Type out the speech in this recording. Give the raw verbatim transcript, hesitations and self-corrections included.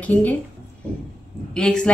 रखेंगे, एक सिलाई।